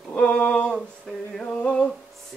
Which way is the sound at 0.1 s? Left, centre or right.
Left.